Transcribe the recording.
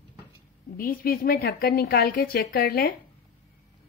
बीच बीच में ढक्कन निकाल के चेक कर लें।